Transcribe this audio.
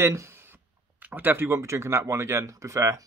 I definitely won't be drinking that one again, to be fair.